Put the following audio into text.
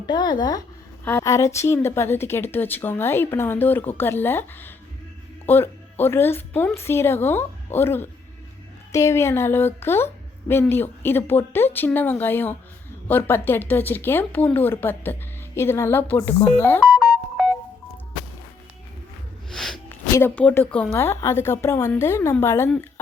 அதை அரைச்சி இந்த பதத்துக்கு எடுத்து வச்சுக்கோங்க. இப்போ நான் வந்து ஒரு குக்கரில் ஒரு ஸ்பூன் சீரகம், ஒரு தேவையான அளவுக்கு வெந்தயம் இது போட்டு, சின்ன வெங்காயம் ஒரு 10 எடுத்து வச்சுருக்கேன், பூண்டு ஒரு 10, இது நல்லா போட்டுக்கோங்க. இதை போட்டுக்கோங்க. அதுக்கப்புறம் வந்து நம்ம.